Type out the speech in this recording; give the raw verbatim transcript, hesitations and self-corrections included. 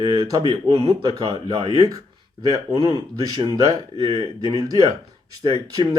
E, tabii o mutlaka layık ve onun dışında e, denildi ya, işte kim